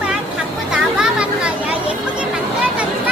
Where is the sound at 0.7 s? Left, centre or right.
Centre.